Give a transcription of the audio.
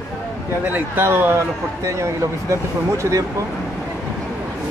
Que ha deleitado a los porteños y los visitantes por mucho tiempo.